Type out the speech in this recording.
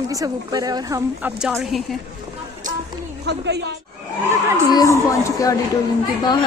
सब ऊपर है और हम अब जा रहे हैं। तो ये हम पहुंच चुके हैं ऑडिटोरियम के बाहर।